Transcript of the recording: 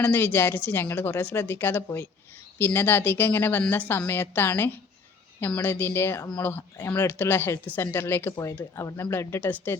വിചാരിച്ച് ഞങ്ങൾ കുറേ ശ്രദ്ധിക്കാതെ പോയി. പിന്നെ അത് അധികം ഇങ്ങനെ വന്ന സമയത്താണ് നമ്മളിതിൻ്റെ നമ്മളടുത്തുള്ള ഹെൽത്ത് സെൻറ്ററിലേക്ക് പോയത്. അവിടുന്ന് ബ്ലഡ് ടെസ്റ്റ്.